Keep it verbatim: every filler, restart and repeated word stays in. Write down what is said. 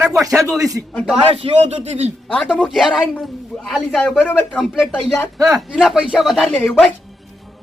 ગોઠિયા જોવી છે. અને તમારે શિવો જોતી હતી. હા, તો હું ઘેર આવીને આલી જાય, બરોબર, કમ્પ્લીટ તૈયાર. હા. એના પૈસા વધારે લે, બસ.